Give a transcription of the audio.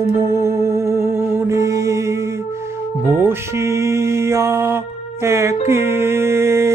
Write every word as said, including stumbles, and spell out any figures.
মনে বসিয়া একে।